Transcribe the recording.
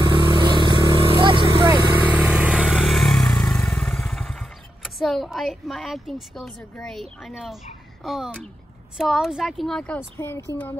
Clutch and brake. So my acting skills are great, I know. So I was acting like I was panicking on